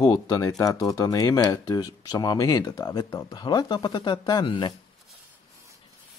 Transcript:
Ohutta, niin tää niin imeytyy sama mihin tätä vetää. Laitetaanpa tätä tänne.